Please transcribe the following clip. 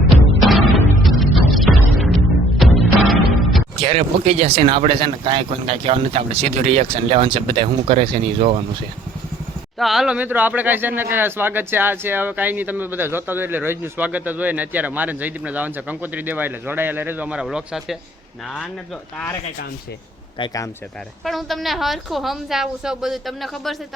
ઘેરે પકી જશે ને આપણે છે ને કાંઈ કોઈને કાંઈ કહેવાનું નથી, આપણે સીધું રિએક્શન લેવાનું છે, બધા શું કરે છે ને એ જોવાનું છે. તો હાલો મિત્રો, આપણે કાંઈ છે ને કે સ્વાગત છે આ છે. હવે કાંઈ નહીં, તમે બધા જોતા હોય એટલે રોજનું સ્વાગત જ હોય ને. અત્યારે મારે ને જયદીપને જવાનું છે કંકોત્રી દેવા, એટલે જોડાયેલા રહેજો અમારા વ્લોગ સાથે. ના ને તો તારે કાંઈ કામ છે? કાંઈ કામ છે તારે? પણ હું તમને હરખું સમજાવું છું બધું, તમને ખબર છે.